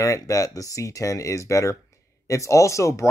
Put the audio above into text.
That the C10 is better. It's also